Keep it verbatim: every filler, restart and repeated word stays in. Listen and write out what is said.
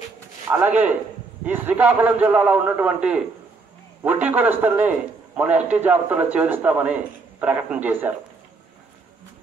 అలాగే ఈ శ్రీకాకుళం జిల్లాలో ఉన్నటువంటి వడ్డీ కులస్తుల్ని మన ఎస్టీ జాబితాలో చేరుస్తామని ప్రకటన చేశారు.